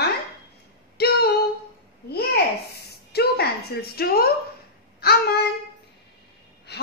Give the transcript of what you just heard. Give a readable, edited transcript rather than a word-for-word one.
1, 2. Yes, 2 pencils to Aman.